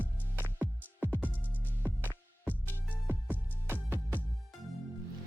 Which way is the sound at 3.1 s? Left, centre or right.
Right.